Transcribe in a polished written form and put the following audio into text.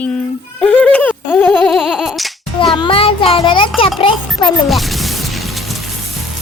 உங்க அம்மா சேனலை சப்ஸ்கிரைப் பண்ணுங்க.